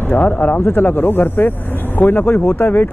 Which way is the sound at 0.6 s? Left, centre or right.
Left.